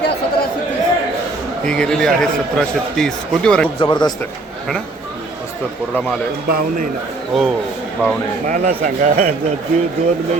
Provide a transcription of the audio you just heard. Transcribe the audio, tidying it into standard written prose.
ही गेलेली आहे 1730. कोणती वर? खूप जबरदस्त आहे, है ना? मस्त कोरडा माल आहे. भाव नाही ना. हो, भाव नाही. मला सांगा, 2 महिने.